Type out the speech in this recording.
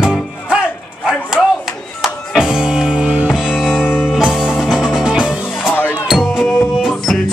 Hey, ein Prosit! Ein Prosit.